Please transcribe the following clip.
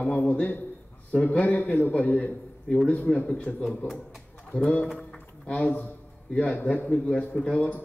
कामामध्ये सहकार्य केलं पाहिजे, एवढीच मी अपेक्षा करतो. खरं आज या आध्यात्मिक व्यासपीठावर.